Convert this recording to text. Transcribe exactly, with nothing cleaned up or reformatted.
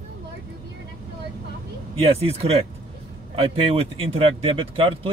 Large root beer and extra large coffee? Yes, is correct. I pay with Interac debit card, please.